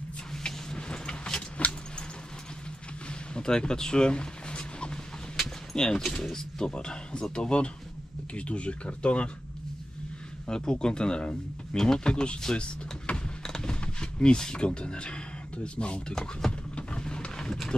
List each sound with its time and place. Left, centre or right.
0.4 s vehicle: centre
3.1 s a sound: left
5.8 s speech: centre
10.5 s speech: centre
12.1 s speech: left
12.5 s power windows: left
13.7 s speech: left
16.7 s vehicle: left